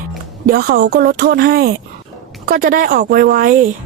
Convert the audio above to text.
เดี๋ยวเขาก็ลดโทษให้ ก็จะได้ออกไวๆ